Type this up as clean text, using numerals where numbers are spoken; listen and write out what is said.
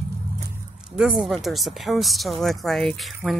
This is what they're supposed to look like when